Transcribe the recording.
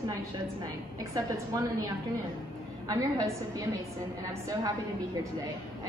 Tonight Show tonight, except it's 1 in the afternoon. I'm your host, Sophia Mason, and I'm so happy to be here today. I